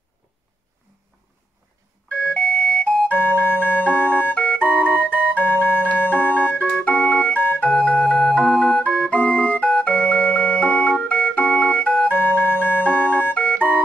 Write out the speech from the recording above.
(no speech)